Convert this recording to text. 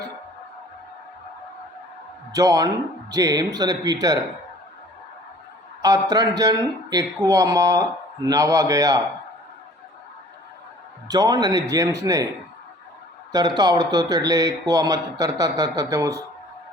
John, James અને Peter, આ ત્રણ જણ એક કૂવામાં નાહવા ગયા. જ્હોન અને જેમ્સને તરતા આવડતો હતો, એટલે કૂવામાં તરતા તરતા તેઓ.